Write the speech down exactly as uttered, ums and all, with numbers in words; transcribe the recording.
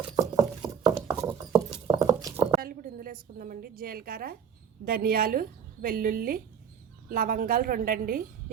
ఇప్పుడు ఇందులో వేసుకుందామండి. జీలకర్ర, ధనియాలు, వెల్లుల్లి, లవంగాలు రెండండి.